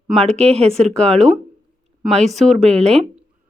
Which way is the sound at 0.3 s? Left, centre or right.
Right.